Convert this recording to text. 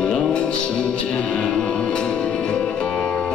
Lonesome town.